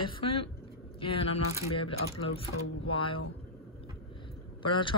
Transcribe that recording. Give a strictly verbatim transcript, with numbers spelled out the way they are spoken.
Different, and I'm not gonna be able to upload for a while. But I'll try.